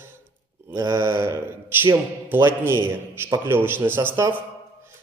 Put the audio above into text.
Чем плотнее шпаклевочный состав,